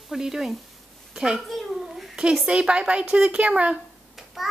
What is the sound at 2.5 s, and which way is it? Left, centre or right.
Speech, centre.